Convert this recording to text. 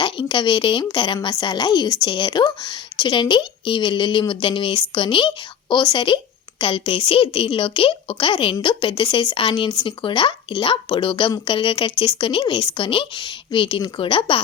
ఇంకా వేరే ఏం గరం మసాలా యూజ్ చేయరు. చూడండి, ఈ వెల్లుల్లి ముద్దని వేసుకొని ఓసారి కలిపేసి దీనిలోకి ఒక 2 పెద్ద సైజ్ ఆనియన్స్ని కూడా ఇలా పొడవుగా ముక్కలుగా కట్ చేసుకొని వేసుకొని వీటిని కూడా బాగా.